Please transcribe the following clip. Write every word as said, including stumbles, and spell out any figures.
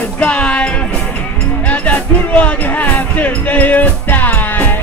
Desire, and that good one you have till the day you die.